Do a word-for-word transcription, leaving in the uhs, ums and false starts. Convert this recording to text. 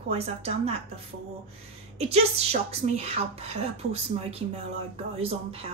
I've done that before. It just shocks me how purple Smoky Merlot goes on powder.